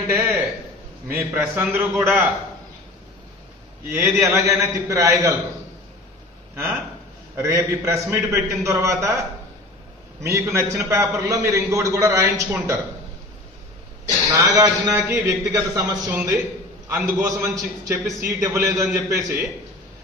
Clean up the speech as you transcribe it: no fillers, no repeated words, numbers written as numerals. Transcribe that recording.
అంటే మీ ప్రెస్ అందరూ కూడా ఏది ఎలాగైనా తిప్పి రాయగలరు. రేపు ఈ ప్రెస్ మీట్ పెట్టిన తర్వాత మీకు నచ్చిన పేపర్లో మీరు ఇంకోటి కూడా రాయించుకుంటారు. నాగార్జునకి వ్యక్తిగత సమస్య ఉంది, అందుకోసం అని చెప్పి సీట్ ఇవ్వలేదు అని చెప్పేసి.